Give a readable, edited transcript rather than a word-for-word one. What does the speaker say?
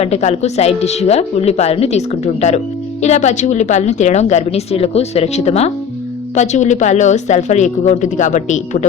వంటకాలకు సైడ్ డిష్గా ఉల్లిపాయలను తీసుకుంటుంటారు. ఇలా పచ్చి ఉల్లిపాయలను తినడం గర్భిణీ స్త్రీలకు సురక్షితమా? పచ్చి ఉల్లిపాయల్లో సల్ఫర్ ఎక్కువగా ఉంటుంది కాబట్టి పుట్ట.